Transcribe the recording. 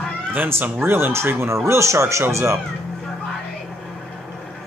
Then some real intrigue when a real shark shows up.